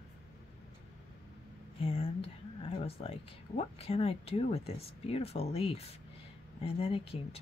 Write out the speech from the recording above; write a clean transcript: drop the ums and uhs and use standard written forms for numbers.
And I was like, what can I do with this beautiful leaf? And then it came to